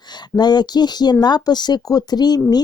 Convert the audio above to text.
на яких є написи, котрі.